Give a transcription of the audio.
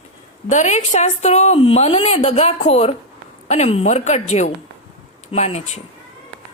દરેક શાસ્ત્રો મનને દગાખોર અને મરકટ જેવું માને છે.